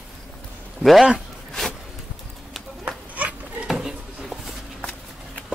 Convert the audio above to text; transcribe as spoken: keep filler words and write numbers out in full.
Да?